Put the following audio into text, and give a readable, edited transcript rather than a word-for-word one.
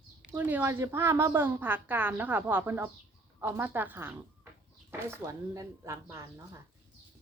มื้อนี้ว่าสิพามาเบิ่งผักกามเนาะค่ะพ่อเพิ่นเอามาตาขาง ในสวนหลังบ้านเนาะค่ะ